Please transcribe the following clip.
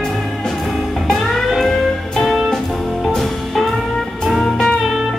(no speech)